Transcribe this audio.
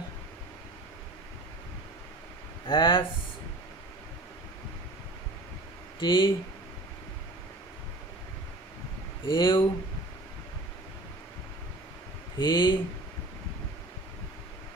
S T U V.